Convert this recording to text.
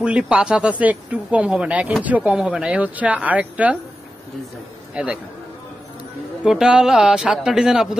Fully 5 হাত আছে, একটু কম হবে না, 1 ইঞ্চিও কম হবে না। এ হচ্ছে আরেকটা ডিজাইন, এ দেখেন টোটাল 7টা ডিজাইন।